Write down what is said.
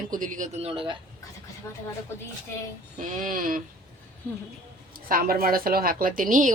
ಕುದಿಲಿಕತ್ತದ ನೋಡಗ. ಕದ ಕದ ಕದ ಕದ ಕುದಿಯುತ್ತೆ. ಸಾಂಬಾರ್ ಮಾಡೋ ಸಲುವಾಗಿ ಹಾಕ್ಲತ್ತೀನಿ.